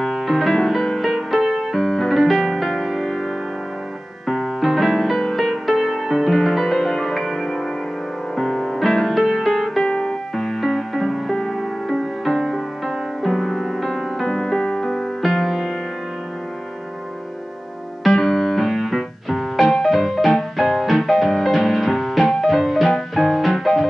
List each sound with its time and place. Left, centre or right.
0.0 s music: centre
1.8 s music: centre
4.3 s music: centre
9.8 s music: centre
10.3 s music: centre
18.0 s music: centre